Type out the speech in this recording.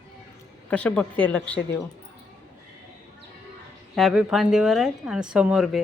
कसं बघते लक्ष देऊन. ह्या बी फांदीवर आहेत आणि समोर बी.